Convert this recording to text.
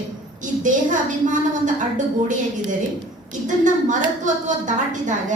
ಈ ದೇಹ ಅಭಿಮಾನ ಒಂದು ಅಡ್ಡ ಗೋಡೆಯಾಗಿದೆ ರೀ. ಇದನ್ನ ಮರೆತು ಅಥವಾ ದಾಟಿದಾಗ.